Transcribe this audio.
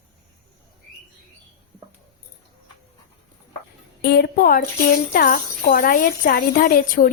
এরপর তেলটা কড়াইয়ের চারিধারে ছড়িয়ে।